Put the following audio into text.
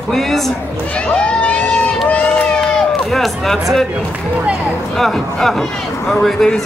Please. Yes, that's it. All right, ladies.